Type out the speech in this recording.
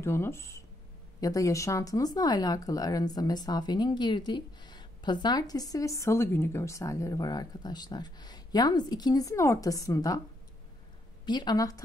Koyduğunuz ya da yaşantınızla alakalı aranıza mesafenin girdiği pazartesi ve salı günü görselleri var arkadaşlar. Yalnız ikinizin ortasında bir anahtar.